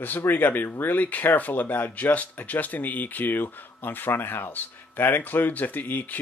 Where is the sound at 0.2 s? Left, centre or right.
Left.